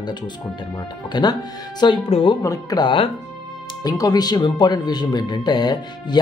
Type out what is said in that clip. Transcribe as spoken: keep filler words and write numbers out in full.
చూసుకుంటే అనమాట. ఓకేనా? సో ఇప్పుడు మనకి ఇక్కడ ఇంకో విషయం, ఇంపార్టెంట్ విషయం ఏంటంటే.